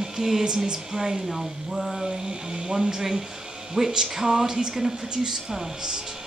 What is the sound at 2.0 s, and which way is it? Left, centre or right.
Speech, centre.